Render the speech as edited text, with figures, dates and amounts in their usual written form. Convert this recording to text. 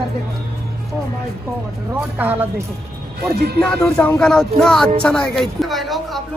देखो, ओ my God, road का हालत देखो। और जितना दूर जाऊंगा ना उतना अच्छा लगेगा। इतना भाई लोग आप लोग।